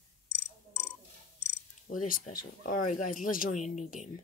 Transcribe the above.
Well, they're special. Alright, guys, let's join a new game.